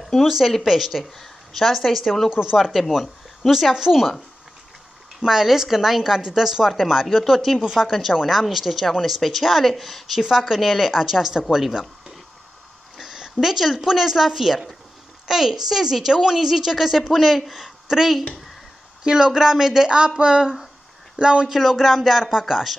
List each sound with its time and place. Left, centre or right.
0.2 s a woman's voice: centre
2.2 s a woman's voice: centre
2.5 s a woman's voice: centre
5.2 s a woman's voice: centre
12.9 s a woman's voice: centre
20.2 s speech: right
21.5 s a woman's voice: centre